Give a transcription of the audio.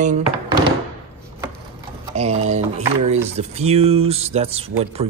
And here is the fuse. That's what